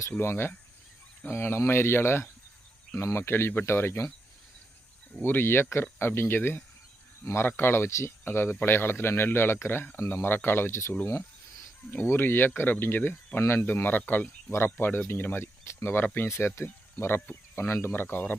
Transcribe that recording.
சொல்லுவாங்க. நம்ம ஏரியாவில் நம்ம கேள்விப்பட்ட வரைக்கும் ஒரு ஏக்கர் அப்படிங்கிறது மரக்காலை வச்சு, அதாவது பழைய காலத்தில் நெல் அளக்கிற அந்த மரக்காலை வச்சு சொல்லுவோம். ஒரு ஏக்கர் அப்படிங்கிறது 12 மரக்கால் வரப்பாடு அப்படிங்கிற மாதிரி, அந்த வரப்பையும் சேர்த்து வரப்பு 12 மரக்கால் வரப்பு.